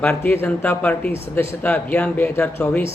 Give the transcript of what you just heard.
Bharatiya Janata party સદસ્યતા અભિયાન 2024.